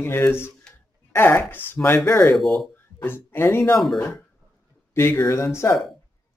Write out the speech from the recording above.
Is x, my variable, is any number bigger than 7.